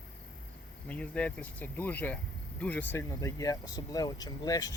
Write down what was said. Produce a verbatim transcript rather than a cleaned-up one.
Мені здається, що це дуже, дуже сильно дає, особливо чим ближче.